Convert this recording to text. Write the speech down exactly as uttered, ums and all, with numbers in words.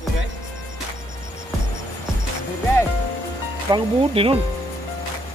Guys. Guys. Kurang budi nun.